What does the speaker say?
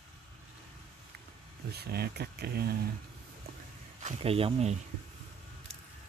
Tôi sẽ cắt cái cây giống này.